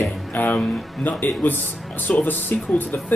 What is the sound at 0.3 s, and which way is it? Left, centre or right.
Speech, left.